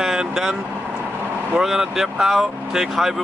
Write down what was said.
And then we're gonna dip out, take Highway.